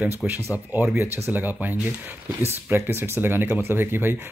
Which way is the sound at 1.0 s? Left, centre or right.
Right.